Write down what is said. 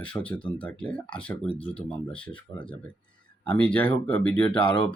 সচেতন থাকলে আশা করি দ্রুত মামলা শেষ করা যাবে। আমি যাই হোক, ভিডিওটা আরও।